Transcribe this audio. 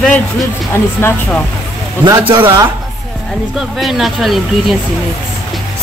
Very good and it's natural. Natural? And it's got very natural ingredients in it.